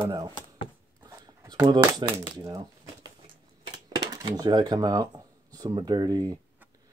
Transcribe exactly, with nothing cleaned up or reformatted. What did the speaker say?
Don't know. It's one of those things, you know. You can see how they come out. Some are dirty.